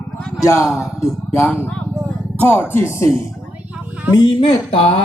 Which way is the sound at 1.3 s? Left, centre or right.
Left.